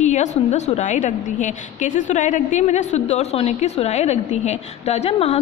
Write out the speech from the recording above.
यह सुंदर सुराही रख दी है। कैसी सुराही रख दी है? मैंने शुद्ध और सोने की सुराही रख दी है। राजा।